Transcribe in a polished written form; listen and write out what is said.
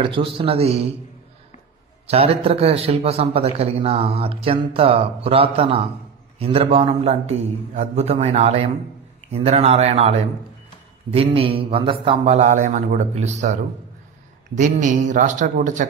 ఇక్కడ చూస్తున్నది చారిత్రక శిల్ప సంపద కలిగిన అత్యంత పురాతన ఇంద్రభవనం లాంటి అద్భుతమైన ఆలయం ఇంద్రనారాయణ ఆలయం. దీన్ని 100 స్తంభాల ఆలయం అని కూడా పిలుస్తారు. దీన్ని రాష్ట్రకూట.